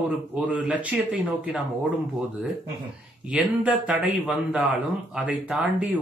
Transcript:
ஒரு லட்சியத்தை நோக்கி நாம் ஓடும் போது எந்த தடை வந்தாலும் அதை தாண்டி.